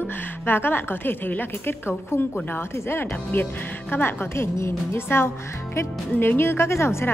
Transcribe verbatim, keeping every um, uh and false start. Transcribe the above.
Và các bạn có thể thấy là cái kết cấu khung của nó thì rất là đặc biệt. Các bạn có thể nhìn như sau. Cái, nếu như các cái dòng xe đạp